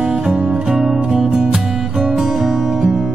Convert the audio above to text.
(no speech)